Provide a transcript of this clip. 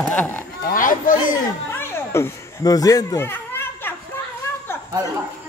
Ay, pues. 200.